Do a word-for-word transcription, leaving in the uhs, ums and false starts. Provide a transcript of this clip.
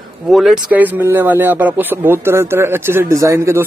Wallets guys मिलने वाले हैं यहाँ पर आपको बहुत तरह तरह अच्छे से डिजाइन के दोस्तों।